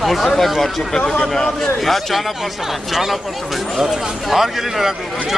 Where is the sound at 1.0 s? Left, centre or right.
Left.